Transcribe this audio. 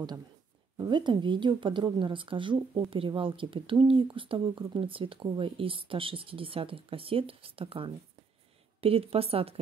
В этом видео подробно расскажу о перевалке петунии кустовой крупноцветковой из 160-х кассет в стаканы. Перед посадкой